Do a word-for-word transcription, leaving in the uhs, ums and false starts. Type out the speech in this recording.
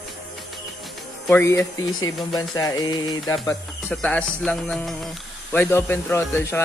For E F T sa ibang bansa, eh, dapat sa taas lang ng wide open throttle. Tsaka